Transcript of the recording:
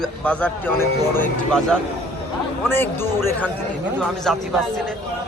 বাজারটি অনেক বড় একটি বাজার, অনেক দূর এখান থেকে, কিন্তু আমি যাতে পারছি না।